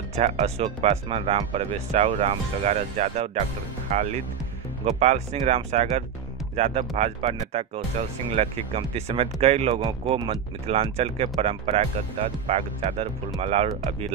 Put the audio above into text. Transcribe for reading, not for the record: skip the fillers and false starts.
झा, अशोक पासवान, राम प्रवेश साहू, राम सगारत यादव, डॉक्टर खालिद गोपाल सिंह, रामसागर यादव, भाजपा नेता कौशल सिंह, लखी कमती समेत कई लोगों को मिथिलांचल के परंपरा के तहत पाग, चादर, फूलमाला और अबीर।